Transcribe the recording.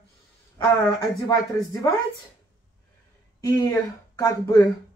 одевать, раздевать. И как бы.